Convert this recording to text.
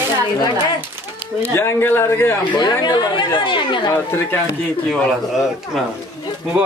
Yangalariga ham bor, yangalariga. Ha, tirikani keyin kiyib olasiz. Mana.